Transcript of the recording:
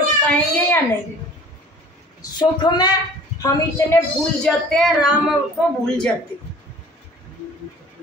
पाएंगे या नहीं? सुख में हम इतने भूल जाते हैं, राम को भूल जाते।